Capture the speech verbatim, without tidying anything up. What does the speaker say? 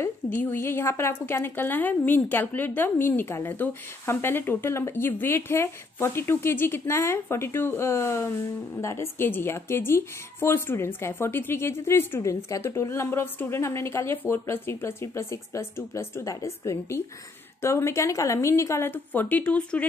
दी हुई है। यहाँ पर आपको क्या निकालना है, mean, calculate the mean निकालना है। तो हम पहले टोटल नंबर, ये वेट है forty two KG, कितना है forty two, that is KG या KG four students का है, forty three KG three students का है। तो total number of student हमने निकाल लिया four plus three plus three plus six plus two plus two that is twenty. तो अब हमें क्या निकालना, मीन निकालना है। तो forty two student.